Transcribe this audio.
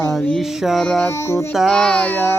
ইশারা কোথায়?